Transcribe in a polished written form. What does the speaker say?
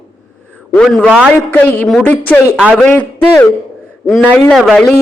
உன் வாழ்க்கை முடிச்சை அவிழ்த்து நல்ல வழி.